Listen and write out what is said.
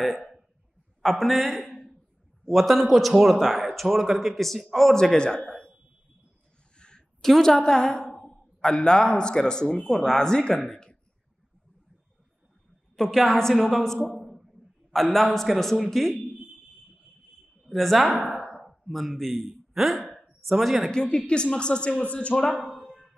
अपने वतन को छोड़ता है, छोड़ करके किसी और जगह जाता है। क्यों जाता है? अल्लाह उसके रसूल को राज़ी करने के लिए। तो क्या हासिल होगा उसको? अल्लाह उसके रसूल की रज़ामंदी। हैं, समझ गए ना? क्योंकि किस मकसद से उसने छोड़ा?